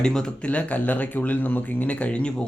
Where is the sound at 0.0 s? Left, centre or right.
Centre.